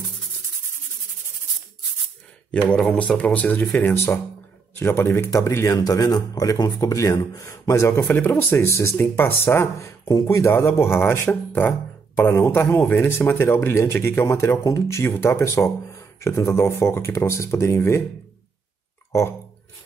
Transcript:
E agora eu vou mostrar pra vocês a diferença, ó. Vocês já podem ver que tá brilhando, tá vendo? Olha como ficou brilhando. Mas é o que eu falei pra vocês, vocês têm que passar com cuidado a borracha, tá? Para não tá removendo esse material brilhante aqui, que é o material condutivo, tá, pessoal? Deixa eu tentar dar o foco aqui pra vocês poderem ver. Ó.